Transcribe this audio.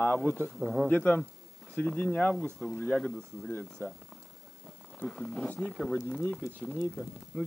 А вот где-то в середине августа уже ягода созреет вся. Тут и брусника, водяника, черника. Ну,